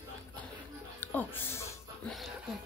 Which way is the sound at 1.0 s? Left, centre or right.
Centre.